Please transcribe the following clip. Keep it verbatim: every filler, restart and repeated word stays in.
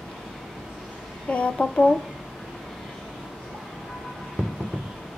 Kayak apa po?